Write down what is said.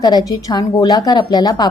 करायची, छान गोलाकार आपल्याला.